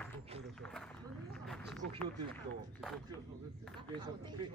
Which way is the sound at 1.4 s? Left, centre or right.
Centre.